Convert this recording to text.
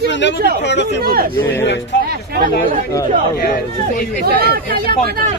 Will never be proud of you. Yeah.